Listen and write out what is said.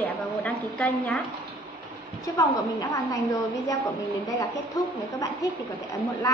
Và một đăng ký kênh nhé. Chiếc vòng của mình đã hoàn thành rồi, video của mình đến đây là kết thúc. Nếu các bạn thích thì có thể ấn một like.